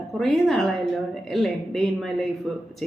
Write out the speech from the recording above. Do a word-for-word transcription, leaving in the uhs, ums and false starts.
കുറേ നാളായല്ലോ അല്ലേ day in my life.